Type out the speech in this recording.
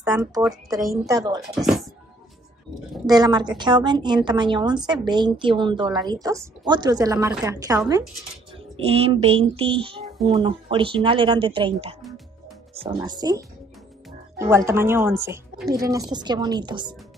Están por $30. De la marca Calvin en tamaño 11, 21 dolaritos. Otros de la marca Calvin en 21. Original eran de 30. Son así. Igual tamaño 11. Miren estos qué bonitos.